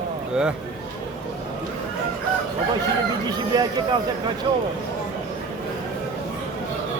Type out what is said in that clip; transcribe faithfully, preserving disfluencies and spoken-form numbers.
Eh. Baba şimdi bir dişi bir erkek alsak kaça olur?